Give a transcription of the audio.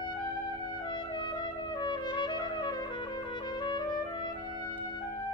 (no speech)